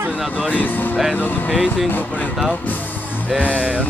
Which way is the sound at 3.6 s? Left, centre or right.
Right.